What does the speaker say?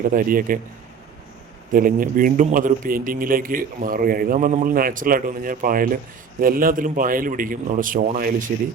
തരിയൊക്കെ തെളിഞ്ഞ് വീണ്ടും അതൊരു പെയിൻറ്റിങ്ങിലേക്ക് മാറുകയാണ്. ഇതാകുമ്പോൾ നമ്മൾ നാച്ചുറലായിട്ട് വന്നു കഴിഞ്ഞാൽ പായൽ, ഇതെല്ലാത്തിലും പായൽ പിടിക്കും. നമ്മുടെ സ്റ്റോൺ ആയാലും ശരി.